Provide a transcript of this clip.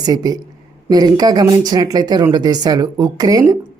మీరు ఇంకా గమనించినట్లయితే రెండు దేశాలు ఉక్రెయిన్,